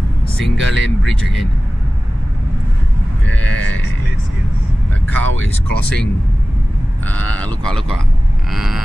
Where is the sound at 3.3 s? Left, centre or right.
Right.